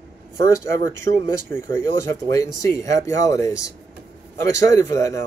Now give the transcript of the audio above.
First ever true mystery crate. You'll just have to wait and see. Happy holidays. I'm excited for that now.